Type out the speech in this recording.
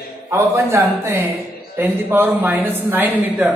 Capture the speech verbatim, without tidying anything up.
अब अपन जानते हैं ten the power minus nine metre.